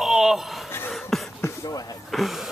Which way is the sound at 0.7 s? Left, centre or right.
Left.